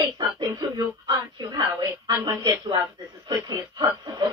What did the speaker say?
Something to you, aren't you, Howie? I'm going to get you out of this as quickly as possible.